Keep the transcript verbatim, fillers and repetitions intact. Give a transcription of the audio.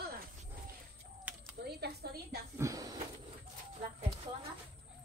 Toditas, toditas las personas.